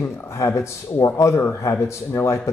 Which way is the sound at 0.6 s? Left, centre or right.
Left.